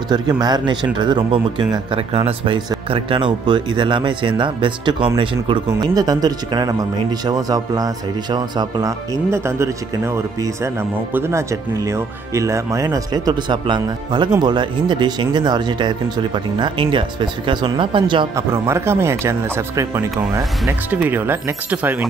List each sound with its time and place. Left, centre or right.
0.1 s speech: centre